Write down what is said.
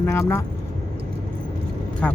นะครับเนาะ ครับ